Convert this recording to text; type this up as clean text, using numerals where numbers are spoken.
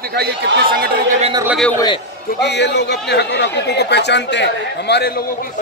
दिखाइए कितने संगठनों के बैनर लगे हुए हैं, क्योंकि ये लोग अपने हक और हकूकों को पहचानते हैं। हमारे लोगों की।